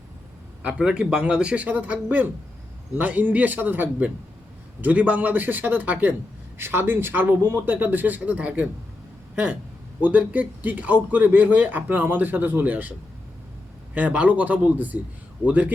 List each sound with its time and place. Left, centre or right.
0.6 s a man's voice: centre; by 7.3 s right
7.4 s speech: right
7.7 s a man's voice: right
13.9 s a man's voice: right